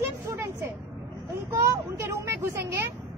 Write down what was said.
Students है, उनको उनके रूम में घुसेंगे।